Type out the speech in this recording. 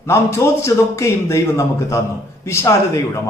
നാം ചോദിച്ചതൊക്കെയും ദൈവം നമുക്ക് തന്നു. വിശാലതയുടെ.